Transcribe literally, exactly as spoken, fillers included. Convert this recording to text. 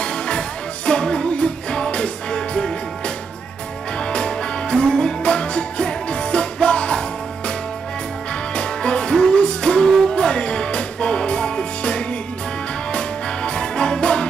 So you call this living, doing what you can to survive. But who's to blame for a lack of shame? No one.